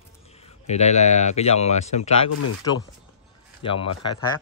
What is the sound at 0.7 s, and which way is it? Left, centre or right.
Speech, left.